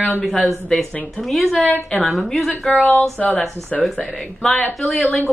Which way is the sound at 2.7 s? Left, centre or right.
Left.